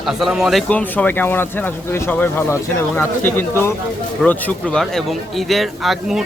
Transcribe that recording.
আসসালামু আলাইকুম, সবাই কেমন আছেন? আশা করি সবাই ভালো আছেন। এবং আজকে কিন্তু রোজ শুক্রবার এবং ঈদের আগ মুহূর্তে।